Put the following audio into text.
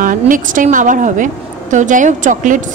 Next time আবার হবে। তো যাই হোক, চকলেট।